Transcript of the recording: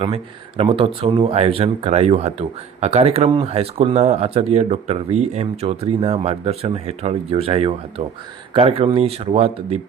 રમતોત્સવનું આયોજન કરાયું હતું. આ કાર્યક્રમ હાઈસ્કૂલના આચાર્ય ડૉક્ટર વી.એમ. ચૌધરીના માર્ગદર્શન હેઠળ યોજાયો હતો. કાર્યક્રમની શરૂઆત દીપ